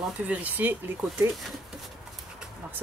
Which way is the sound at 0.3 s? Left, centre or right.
Right.